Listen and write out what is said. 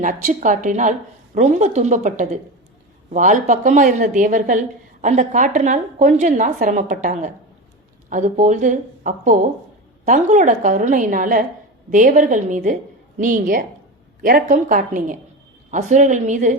நச்சு காற்றினால் ரொம்ப துன்பப்பட்டது. வால் பக்கமா இருந்த தேவர்கள் அந்த காற்றினால் கொஞ்சம்தான் சிரமப்பட்டாங்க. அதுபோது அப்போ தங்களோட கருணையினால தேவர்கள் மீது நீங்க இரக்கம் காட்டினீங்க. அசுரர்கள் மீது.